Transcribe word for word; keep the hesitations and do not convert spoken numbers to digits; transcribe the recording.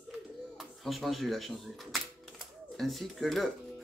Franchement, j'ai eu la chance de les trouver. Ainsi que le